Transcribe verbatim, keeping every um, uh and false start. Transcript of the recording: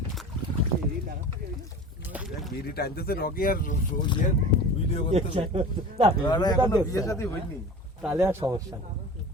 বিড়ি টানতেছে রকি আর ইয়ে ভিডিও করতেছে। না, ওরা এখনো বিয়ে শাদী হয়নি। তাহলে আর সমস্যা নেই।